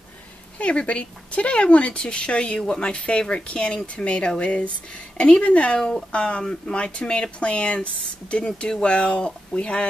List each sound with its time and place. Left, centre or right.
0.6 s speech: left
5.8 s speech: centre